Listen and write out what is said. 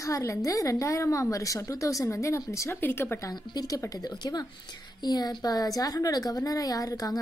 பீகார்லேருந்து 2000ஆம் வருஷம் 2000 வந்து என்ன பண்ணுச்சுன்னா பிரிக்கப்பட்டது. ஓகேவா? இப்போ ஜார்க்கண்டோட கவர்னராக யார் இருக்காங்க?